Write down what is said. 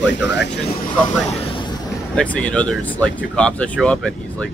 like directions or something. And next thing you know, there's like two cops that show up, and he's like